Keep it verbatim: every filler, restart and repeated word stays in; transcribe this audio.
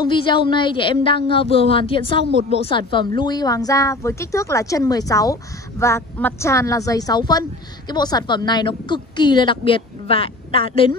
Trong video hôm nay thì em đang vừa hoàn thiện xong một bộ sản phẩm Louis Hoàng gia với kích thước là chân mười sáu và mặt tràn là dày sáu phân. Cái bộ sản phẩm này nó cực kỳ là đặc biệt và đã đến.